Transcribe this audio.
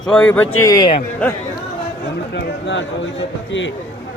2425. 2425.